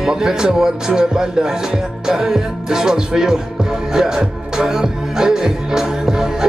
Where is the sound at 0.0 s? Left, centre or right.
Centre.